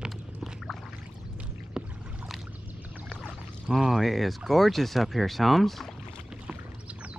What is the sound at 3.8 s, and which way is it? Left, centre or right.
Speech, centre.